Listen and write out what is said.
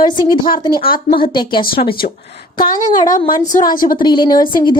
Nursing വിദ്യാർത്ഥിനി ആത്മഹത്യയ്ക്ക് ശ്രമിച്ചു. കാഞ്ഞങ്ങാട് മൻസൂർ ആശുപത്രിയിലെ നഴ്സിംഗ്.